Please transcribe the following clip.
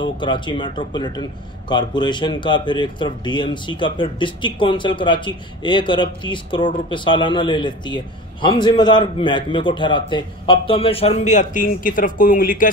वो Karachi metropolitan corporation का, फिर एक तरफ डीएमसी का, फिर डिस्ट्रिक्ट काउंसिल कराची 1 अरब 30 करोड़ रुपए सालाना ले लेती है। हम जिम्मेदार महकमे को ठहराते हैं। अब तो हमें शर्म भी आती है इनकी तरफ कोई उंगली।